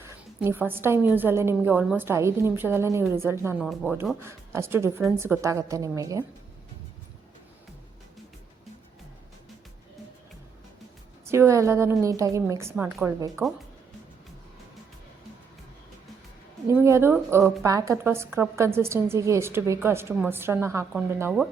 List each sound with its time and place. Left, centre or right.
0.0 s a woman's voice: centre
11.3 s a woman's voice: centre
16.6 s a woman's voice: centre